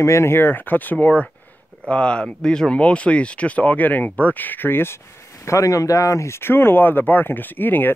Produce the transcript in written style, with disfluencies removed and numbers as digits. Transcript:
Came in here, cut some more. These are mostly just all getting birch trees. Cutting them down. He's chewing a lot of the bark and just eating it.